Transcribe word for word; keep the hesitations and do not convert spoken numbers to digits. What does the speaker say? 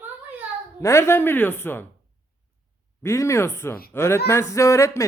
Nereden biliyorsun? Bilmiyorsun. Öğretmen size öğretmedi.